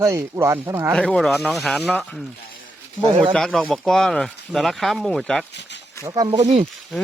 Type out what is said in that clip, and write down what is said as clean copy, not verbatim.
ไทยอุดรทหาร ไทยอุดรหนองหานเนาะ บ่ฮู้จักดอกบักก้อน่ะ สารคามบ่ฮู้จัก สารคามบ่ค่อยมี